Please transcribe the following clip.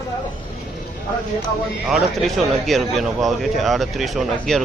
3811 રૂપિયાનો ભાવ છે, 3811.